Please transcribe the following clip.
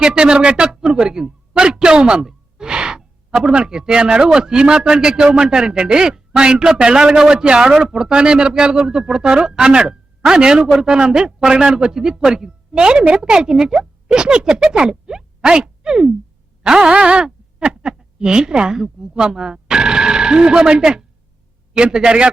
కిట్టే మిరపకాయ టక్కును కొరికింది. కొరికేవమంది. అప్పుడు మనకి ఇష్టయ్య అన్నాడు, ఓ సీమాత్రానికి ఎక్కేవమంటారేంటండి, మా ఇంట్లో పెళ్ళాలుగా వచ్చి ఆడోళ్ళు పుడతానే మిరపకాయలు కొరుకుతూ పుడతారు అన్నాడు. ఆ నేను కొరుకుతానంది, కొరగడానికి వచ్చింది, కొరికింది. నేను మిరపకాయలు తిన్నట్టు కృష్ణకి చెప్తే చాలు. హాయ్. ఆ, ఆ, ఆ. ఏంట్రా? నువ్వు కూకోమ్మా, కూకోమంటే ఇంత జరిగా.